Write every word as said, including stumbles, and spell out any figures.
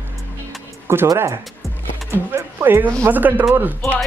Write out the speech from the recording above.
कुछ हो रहा है? एक बस कंट्रोल।